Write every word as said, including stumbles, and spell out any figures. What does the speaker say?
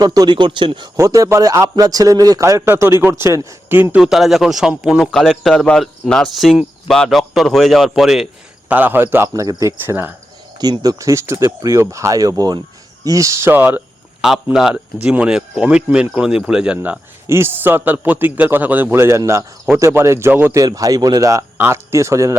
তৈরি করছেন, হতে পারে আপনার ছেলে মেয়েকে কালেক্টর তৈরি করছেন, কিন্তু তারা যখন সম্পূর্ণ কালেক্টর বা নার্সিং বা ডক্টর হয়ে যাওয়ার পরে তারা হয়তো আপনাকে দেখছে না। কিন্তু খ্রিস্টতে প্রিয় ভাই ও বোন, ঈশ্বর আপনার জীবনে কমিটমেন্ট কোনোদিন ভুলে যান না। ঈশ্বর তার প্রতিজ্ঞার কথা কোনোদিন ভুলে যান না। হতে পারে জগতের ভাই বোনেরা, আত্মীয় স্বজনেরা।